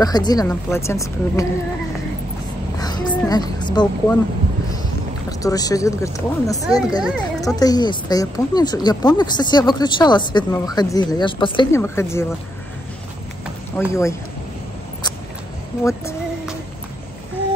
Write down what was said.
Проходили, нам полотенце поменяли. Сняли их с балкона. Артур еще идет, говорит, о, на свет горит, кто-то есть. А я помню, кстати, я выключала свет, мы выходили. Я же последняя выходила. Ой-ой. Вот.